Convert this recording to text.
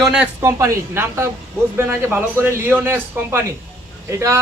লিওনেক্স company, নামটা বুঝবেন আগে ভালো করে, লিওনেক্স কোম্পানি। এটা।